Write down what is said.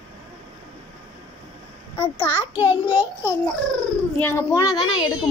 நீ அங்கே போனால் தானே எடுக்க.